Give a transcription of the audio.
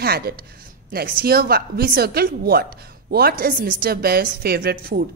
Had it. Next, here we circled what. What is Mr. Bear's favorite food?